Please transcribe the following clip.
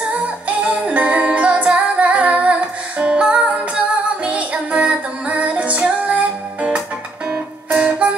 있는 거잖아. 먼저 미안하다 말해줄래?